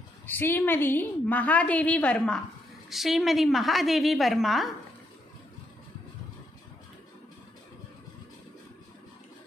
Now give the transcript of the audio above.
Srimathi Mahadevi Varma. Srimathi Mahadevi Varma.